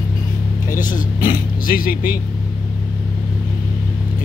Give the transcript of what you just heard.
Okay, this is ZZP.